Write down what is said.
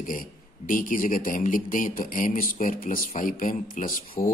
जगह, d की जगह तो m लिख दें, तो m square plus 5m plus 4।